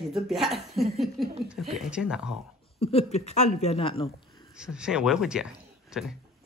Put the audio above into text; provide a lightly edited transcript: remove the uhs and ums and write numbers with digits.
你这编，这编也简单哈。别看着编难了。是，现在我也会剪，真的。